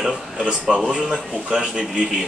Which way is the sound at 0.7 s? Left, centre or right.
Centre.